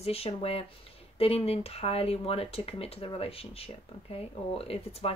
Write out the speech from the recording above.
Position where they didn't entirely want it to commit to the relationship, okay? Or if it's vice